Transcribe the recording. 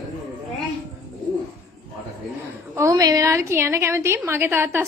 ඔව් මේ වෙලාවේ කියන්න කැමතියි මගේ තාත්තා.